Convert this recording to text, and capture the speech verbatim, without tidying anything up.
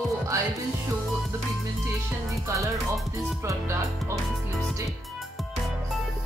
So I will show the pigmentation, the color of this product, of this lipstick.